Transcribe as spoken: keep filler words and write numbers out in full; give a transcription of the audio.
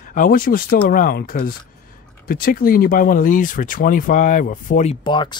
I wish it was still around, 'cause particularly when you buy one of these for twenty-five or forty bucks.